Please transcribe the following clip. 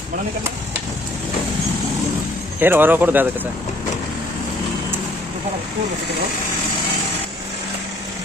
হের ওর photo দেওয়া যাচ্ছে।